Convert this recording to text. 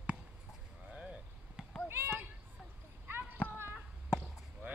Ouais. Oh, 5, 5.